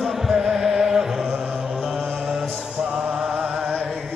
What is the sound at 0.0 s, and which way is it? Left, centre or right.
Music, centre.